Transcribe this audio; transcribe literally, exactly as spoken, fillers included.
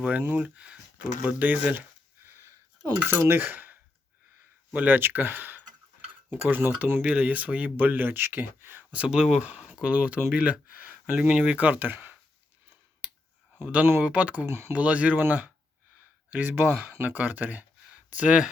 два нуль, турбодизель. Ну, це у них болячка. У кожного автомобіля є свої болячки. Особливо, коли у автомобіля алюмінієвий картер. В даному випадку була зірвана різьба на картері. Це